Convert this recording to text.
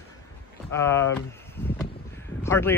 Hardly